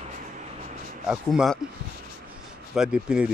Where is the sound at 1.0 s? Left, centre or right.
Centre.